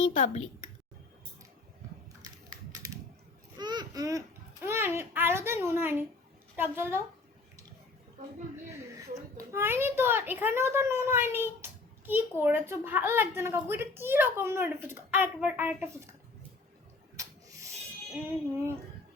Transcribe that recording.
Public. আলুতে নুন হয়নি, টক জল দাও। হয়নি তো, এখানেও তো নুন হয়নি। কি করেছো, ভালো লাগছে না কাকু। এটা কি রকম ধরনের ফুচকা? আরেকবার, আরেকটা ফুচকা। হুম।